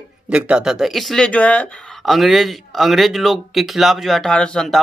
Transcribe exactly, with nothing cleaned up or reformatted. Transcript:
दिखता था। तो इसलिए जो है अंग्रेज अंग्रेज लोग के खिलाफ जो है अठारह सौ।